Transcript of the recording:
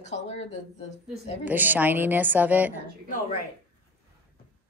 Color, the The shininess of it. No, right.